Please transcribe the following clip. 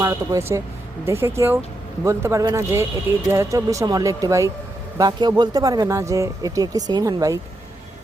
মারাত্মক রয়েছে। দেখে কেউ বলতে পারবে না যে এটি 2024 মডেলের একটি বাইক, বা কেউ বলতে পারবে না যে এটি একটি second hand bike.